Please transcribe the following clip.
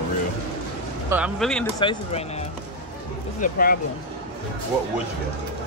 Real. But I'm really indecisive right now. This is a problem. What would you get?